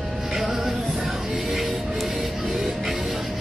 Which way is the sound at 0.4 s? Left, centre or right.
Centre.